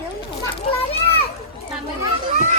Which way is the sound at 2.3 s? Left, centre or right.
Right.